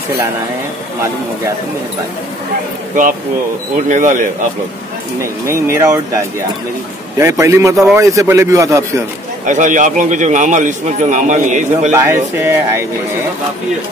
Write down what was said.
से लाना है, मालूम हो गया तो मेहरबानी। तो आप वोट नहीं डाले आप लोग? नहीं, मैं मेरा वोट डाल दिया। मेरी यह पहली मरतबा हुआ, इससे पहले भी हुआ था आपसे? ऐसा ये आप लोगों के जो नामा लिस्ट में जो नामा नहीं है, इससे पहले बाहर से आए हुए हैं।